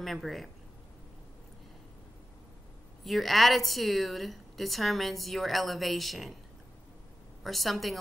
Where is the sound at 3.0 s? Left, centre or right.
Centre.